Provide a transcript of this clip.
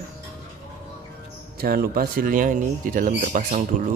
Jangan lupa sealnya ini di dalam terpasang dulu.